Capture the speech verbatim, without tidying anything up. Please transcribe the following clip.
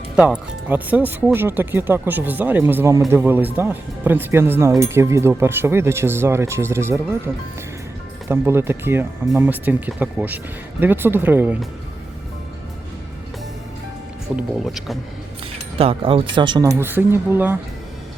Так, а це схоже такі також в Зарі. Ми з вами дивились, да? В принципі, я не знаю, яке відео перше вийде, чи з Зари, чи з Резервету. Там були такі намистинки також. дев'ятсот гривень. Футболочка. Так, а оця, що на гусині була,